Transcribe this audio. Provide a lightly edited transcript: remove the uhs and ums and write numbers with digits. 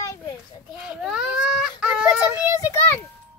Okay. Let's put some music on.